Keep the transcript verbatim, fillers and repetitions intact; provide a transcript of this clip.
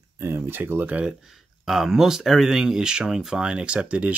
And we take a look at it. Uh, most everything is showing fine, except it is